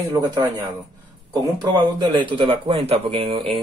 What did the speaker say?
Es lo que está dañado. Con un probador de LED tú te das cuenta, porque en